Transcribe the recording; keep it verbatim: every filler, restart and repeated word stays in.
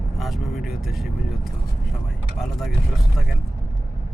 আসবো ভিডিওতে, সে পর্যন্ত সবাই ভালো থাকেন, সুস্থ থাকেন।